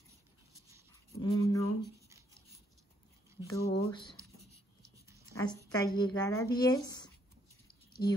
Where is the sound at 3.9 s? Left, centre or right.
Centre.